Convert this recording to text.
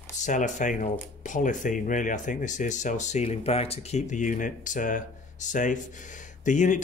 Cellophane or polythene, really, I think this is self-sealing bag to keep the unit safe. The unit